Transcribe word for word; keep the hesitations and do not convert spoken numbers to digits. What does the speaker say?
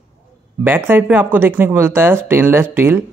Back side पे आपको देखने को मिलता है स्टेनलेस स्टील।